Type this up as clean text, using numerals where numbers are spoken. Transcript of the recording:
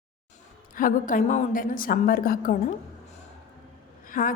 ಹಾಗೂ ಕೈಮಾ ಉಂಡೆನ ಸಾಂಬಾರ್ಗೆ ಹಾಕೋಣ. ಹಾಗೆ.